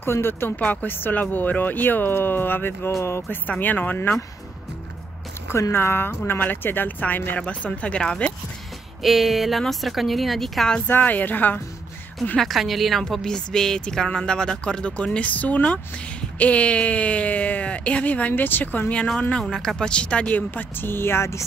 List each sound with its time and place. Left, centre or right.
0.0 s speech: left
2.9 s speech: left
3.3 s speech: left
5.5 s speech: left; by 8.3 s centre
9.0 s speech: centre
10.9 s speech: left
12.4 s a woman's voice: centre; by 21.5 s left